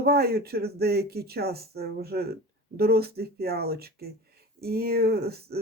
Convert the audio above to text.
Бувають через деякий час вже дорослі фіалочки. І